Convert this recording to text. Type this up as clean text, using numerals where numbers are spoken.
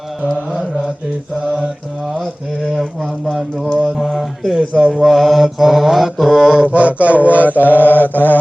Sārathi satthā devamanussānaṃ. Svākkhāto bhagavatā